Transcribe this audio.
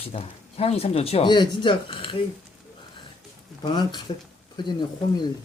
향이 참 좋죠? 예, 진짜 방안 가득 퍼지는 호밀.